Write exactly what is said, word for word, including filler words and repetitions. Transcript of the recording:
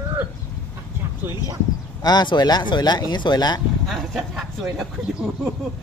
อ่ะฉากสวยหรือยัง อ่าสวยละสวยละอย่างนี้สวยละ อ่ะฉากสวยแล้วกูอยู่